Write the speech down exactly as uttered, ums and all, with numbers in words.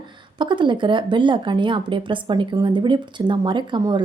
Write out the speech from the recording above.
பக்கத்தில் இருக்கிற பெல் ஐக்கானையும் அப்படியே ப்ரெஸ் பண்ணிக்கோங்க. இந்த வீடியோ பிடிச்சிருந்தா மறக்காமல் ஒரு.